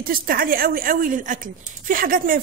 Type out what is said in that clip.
Taste عالي قوي قوي للأكل. في حاجات ما.